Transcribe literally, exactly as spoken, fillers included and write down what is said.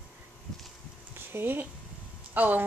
Okay. Oh, and